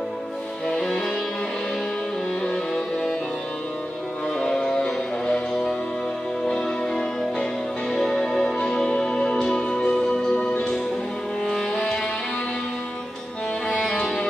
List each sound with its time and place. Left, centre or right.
0.7 s music: centre
2.4 s music: centre
4.4 s music: centre
11.7 s music: left
13.8 s music: centre